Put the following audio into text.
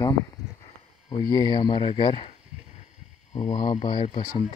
और ये है हमारा घर, और वहाँ बाहर बसंती।